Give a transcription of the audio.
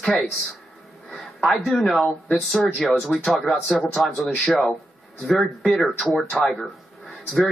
Case, I do know that Sergio, as we've talked about several times on the show, is very bitter toward Tiger. It's very